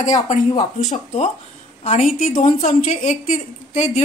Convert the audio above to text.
आपण ही वापरू शकतो. आणि ती 2 चमचे 1 ते 1.5.